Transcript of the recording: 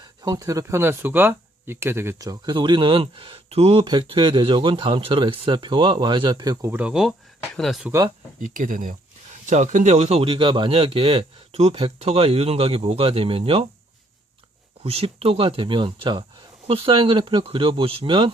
형태로 표현할 수가 있게 되겠죠. 그래서 우리는 두 벡터의 내적은 다음처럼 x좌표와 y좌표의 곱이라고 표현할 수가 있게 되네요. 자, 근데 여기서 우리가 만약에 두 벡터가 이루는 각이 뭐가 되면요? 90도가 되면, 자, 코사인 그래프를 그려보시면